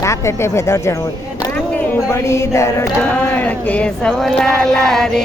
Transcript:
ડાકે ટેભે દર્જણ હોય. બડી દરજણ કેશવલાલા રે.